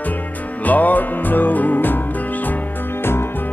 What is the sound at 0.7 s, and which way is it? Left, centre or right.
Music, left.